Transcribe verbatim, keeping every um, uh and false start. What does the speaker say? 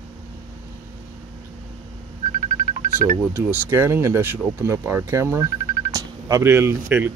So we'll do a scanning and that should open up our camera. Abre el, el.